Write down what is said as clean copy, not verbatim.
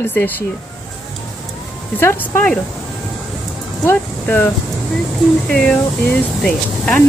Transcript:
Is that shit? Is that a spider? What the freaking hell is that? I